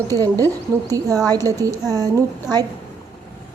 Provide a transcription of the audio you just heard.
2 100 1900.